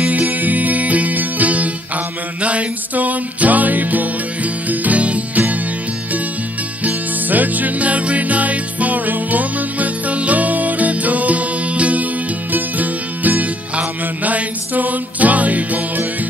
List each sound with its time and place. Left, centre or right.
0.0 s music: right
6.8 s music: right